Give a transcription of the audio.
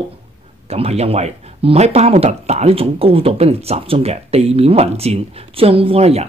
咁係因為唔喺巴姆特打呢種高度兵力集中嘅地面混戰，將烏克蘭人。